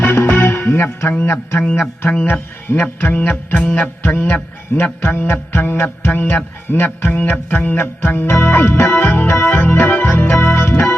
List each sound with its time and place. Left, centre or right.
0.0 s music: left
1.2 s speech: left
2.2 s music: left
3.7 s speech: left
9.3 s organ: left